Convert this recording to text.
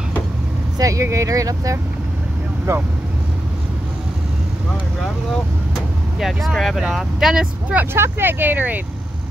Is that your Gatorade up there? No. Want to grab it though? Yeah, just grab it off. Dennis, chuck that Gatorade.